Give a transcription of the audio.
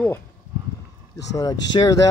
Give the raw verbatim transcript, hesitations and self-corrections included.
Cool. Just thought I'd share that.